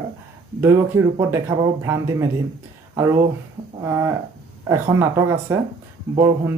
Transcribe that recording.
দৈৱকী ৰূপত দেখা পাব ভ্ৰান্তি মেধি। আৰু এখন নাটক আছে বৰ সুন্দৰ।